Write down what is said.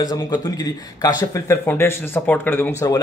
زموږ کتونکي دي، کاشف ویلفیر فاونډیشن سپورټ کړی دی، موږ سره.